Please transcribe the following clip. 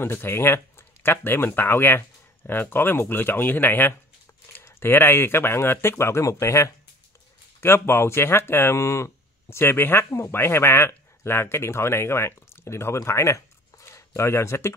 Mình thực hiện ha, cách để mình tạo ra có cái mục lựa chọn như thế này ha. Thì ở đây thì các bạn tích vào cái mục này ha. Cái Oppo CBH 1723 là cái điện thoại này các bạn, điện thoại bên phải nè. Rồi giờ mình sẽ tích.